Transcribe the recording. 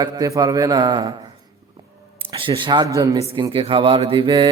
রাখতে পারবে না, সে 60 জন মিসকিনকে খাবার দিবে।